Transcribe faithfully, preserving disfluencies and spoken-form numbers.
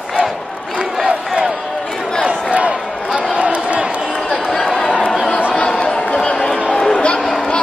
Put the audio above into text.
U S A! U S A!